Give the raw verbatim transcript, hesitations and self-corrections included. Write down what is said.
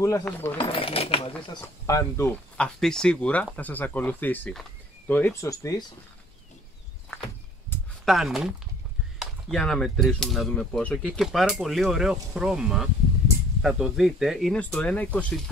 Σας μπορείτε να την έχετε μαζί σας παντού. Αυτή σίγουρα θα σας ακολουθήσει. Το ύψος της φτάνει για να μετρήσουμε να δούμε πόσο, και έχει και πάρα πολύ ωραίο χρώμα. Θα το δείτε, είναι στο ένα είκοσι.